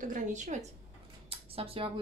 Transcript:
Ограничивать. Сам себя будет.